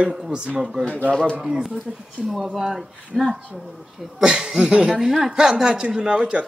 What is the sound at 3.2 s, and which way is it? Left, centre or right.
Speech, right.